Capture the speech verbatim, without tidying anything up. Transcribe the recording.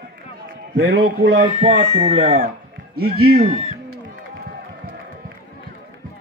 Pe locul al patrulea, Ighiu.